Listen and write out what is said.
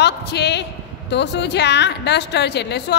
છે તો શું છે? આ ડસ્ટર છે. એટલે શું?